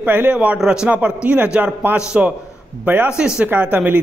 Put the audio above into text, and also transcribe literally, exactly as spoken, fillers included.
पहले वार्ड रचना पर तीन हजार पाँच सौ बयासी शिकायतें मिली।